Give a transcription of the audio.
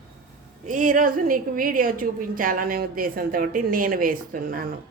ఈరోజు నీకు వీడియో చూపించాలనే ఉద్దేశంతో నేను వేస్తున్నాను.